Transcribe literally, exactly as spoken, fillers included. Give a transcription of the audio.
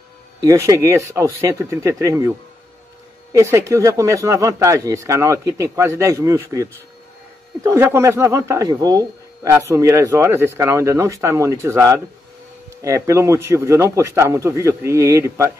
E eu cheguei aos cento e trinta e três mil. Esse aqui eu já começo na vantagem. Esse canal aqui tem quase dez mil inscritos. Então eu já começo na vantagem. Vou assumir as horas. Esse canal ainda não está monetizado. É, pelo motivo de eu não postar muito vídeo, eu criei ele.